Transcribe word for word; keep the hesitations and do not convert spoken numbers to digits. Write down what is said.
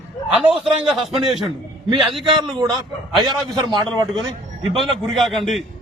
అనవసరంగా సస్పెండ్ చేసిండు. మీ అధికారులు కూడా ఐఆర్ ఆఫీసర్ మాటలు పట్టుకుని ఇబ్బందులకు గురికాకండి.